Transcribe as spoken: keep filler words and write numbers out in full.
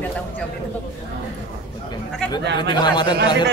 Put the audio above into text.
Tanggung jawab itu. Oke. Kriting Ramadan terakhir.